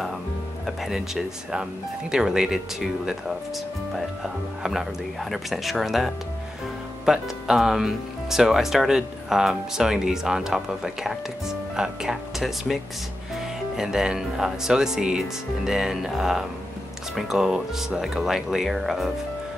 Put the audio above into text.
appendages. I think they're related to lithops, but I'm not really 100% sure on that. But so I started sowing these on top of a cactus mix, and then sow the seeds, and then sprinkle just like a light layer of